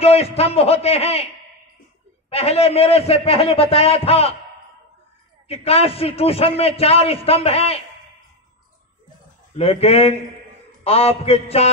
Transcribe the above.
जो स्तंभ होते हैं, पहले मेरे से पहले बताया था कि कॉन्स्टिट्यूशन में 4 स्तंभ हैं, लेकिन आपके 4।